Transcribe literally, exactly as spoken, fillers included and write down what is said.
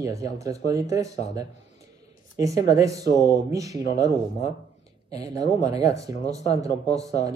Altre squadre interessate, e sembra adesso vicino alla Roma. Eh, la Roma, ragazzi, nonostante non possa